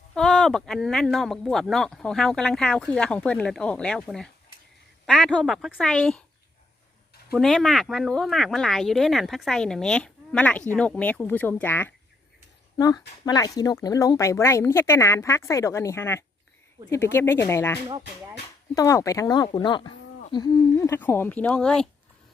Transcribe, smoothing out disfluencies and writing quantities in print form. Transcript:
โอ้บักอันนั่นเนาะบักบวบเนาะของเฮากำลังเท้าเครือของเพิ่นเลือดออกแล้วพุ่นนะ ป้าโทบักพักไซ พุ่นแม่มากมันโอ้มากมาหลายอยู่ด้วยนั่นพักไซน่ะแม่มะละขี้นกแม่คุณผู้ชมจ๋า เนาะมะละขี้นกนี่มันลงไปบ่ได้มันเฮ็ดแต่นานพักใส่ดอกอันนี้ฮะนะ ที่ไปเก็บได้จังไดล่ะ ข้างนอกคุณยาย มันต้องออกไปทางนอกคุณเนาะ อื้อหือผักหอมพี่น้องเอ้ย